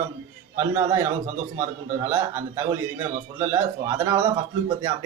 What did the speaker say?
பண்ணாதான் நமக்கு சந்தோஷமா இருக்குன்றதுனால அந்த தகவல் எதுவுமே நம்ம சொல்லலை. ஸோ அதனால தான் ஃபர்ஸ்ட் லுக் பற்றி.